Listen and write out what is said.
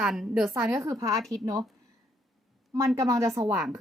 The Sun ก็คือพระอาทิตย์เนอะ มันกำลังจะสว่าง